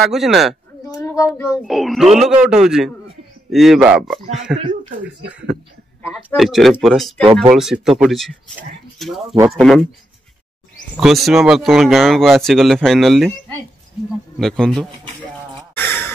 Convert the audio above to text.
ଲାଗୁଛି ନା? ଦୁଲୁକ ଉଠଉଛି। ଏ ବାବା, ଆକ୍ଚୁଆଲି ପୁରା ପ୍ରବଳ ଶୀତ ପଡିଛି ବର୍ତ୍ତମାନ। ଖୁସିମା ବର୍ତ୍ତମାନ ଗାଁକୁ ଆସିଗଲେ ଫାଇନାଲି, ଦେଖନ୍ତୁ।